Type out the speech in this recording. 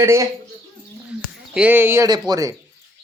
येडे, हे येडे पोरे.